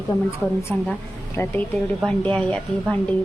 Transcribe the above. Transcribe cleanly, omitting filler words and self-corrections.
Comments करून सांगा. तर आता इथे एवढी भांडी आहे. आता ही भांडी.